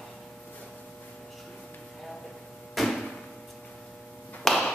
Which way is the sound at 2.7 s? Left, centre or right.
Centre.